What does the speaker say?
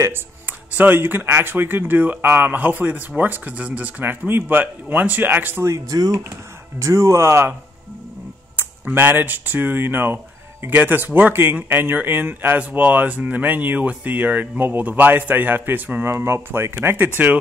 Is. So you can actually do, hopefully this works because it doesn't disconnect me, but once you actually do manage to, you know, get this working and you're in as well as in the menu with your mobile device that you have PS Remote Play connected to.